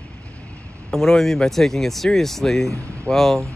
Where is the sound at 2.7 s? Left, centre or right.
Right.